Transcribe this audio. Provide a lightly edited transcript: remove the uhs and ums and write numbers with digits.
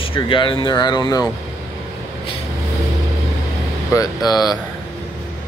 Got in there, I don't know. But